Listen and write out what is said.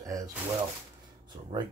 as well. So right